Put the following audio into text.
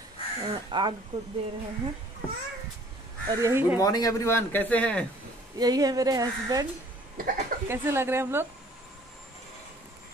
आग को दे रहे हैं। और यही good morning everyone, कैसे हैं? यही है मेरे हस्बैंड। कैसे लग रहे हैं हम लोग?